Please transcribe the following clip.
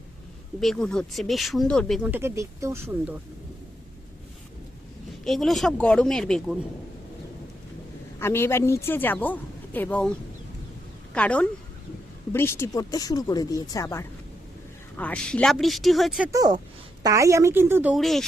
বেগুন হচ্ছে, বেশ সুন্দর বেগুনটাকে দেখতেও সুন্দর। এগুলো সব গরমের বেগুন। আমি এবার নিচে যাব, এবং কারণ বৃষ্টি পড়তে শুরু করে দিয়েছে আবার, আর শিলাবৃষ্টি হয়েছে তো, তাই আমি কিন্তু দৌড়ে।